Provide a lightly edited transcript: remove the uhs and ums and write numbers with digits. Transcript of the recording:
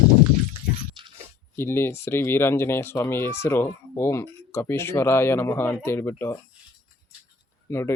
ಇಲ್ಲಿ ಶ್ರೀ ವೀರಾಂಜನೇಯ ಸ್ವಾಮಿ ಹೆಸರು ಓಂ ಕಪೀಶ್ವರಾಯ ನಮಃ ಅಂತೇಳ್ಬಿಟ್ಟು ನೋಡ್ರಿ.